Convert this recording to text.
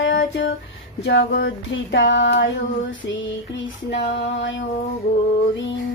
চ জগদ্ধৃতায় শ্রীকৃষ্ণায় গোবিন্দ।